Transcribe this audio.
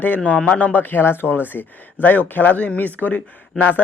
লম্বা লম্বা খেলা চলেছে। যাই হোক, খেলা যদি মিস করি না।